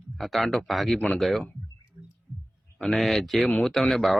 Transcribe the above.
આ કાંટો ભાગી પણ ગયો. અને જે હું તમને બાવળ.